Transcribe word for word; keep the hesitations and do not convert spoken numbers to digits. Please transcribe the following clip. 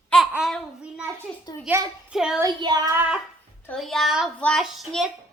E, Ewelina, to ja, to ja, to ja właśnie.